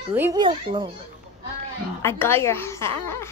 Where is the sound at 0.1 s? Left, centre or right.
Centre.